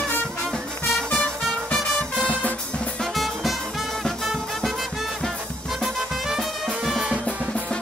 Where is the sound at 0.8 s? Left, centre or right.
Centre.